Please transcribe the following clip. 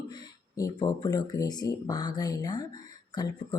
ఈ పోపులోకి వేసి బాగా ఇలా కలుపుకొని.